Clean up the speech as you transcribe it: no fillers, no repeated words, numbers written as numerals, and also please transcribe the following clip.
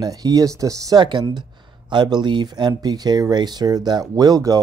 He is the second, I believe, NPK racer that will go.